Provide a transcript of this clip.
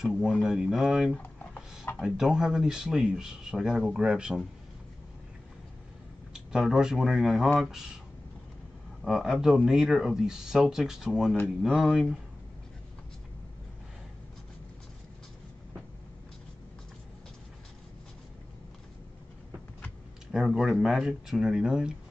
To 199. I don't have any sleeves, so I got to go grab some. Tyler Dorsey, 199 Hawks. Abdel Nader of the Celtics to 199. Aaron Gordon Magic, 299.